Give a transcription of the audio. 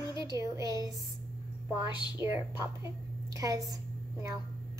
You need to do is wash your Pop It, because, you know.